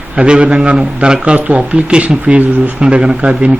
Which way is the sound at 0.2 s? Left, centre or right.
Right.